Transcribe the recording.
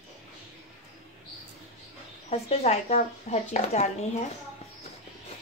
हस्बे ज़ायका हर चीज़ डालनी है।